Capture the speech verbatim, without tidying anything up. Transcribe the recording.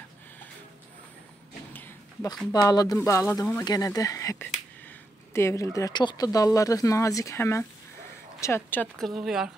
Bakın bağladım bağladım ama gene de hep devrildiler. Çok da dalları nazik, hemen çat çat kırılıyor.